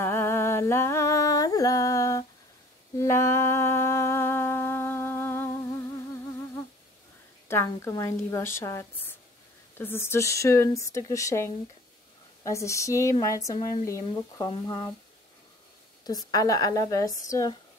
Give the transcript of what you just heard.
La, la, la. Danke, mein lieber Schatz. Das ist das schönste Geschenk, was ich jemals in meinem Leben bekommen habe. Das Allerbeste.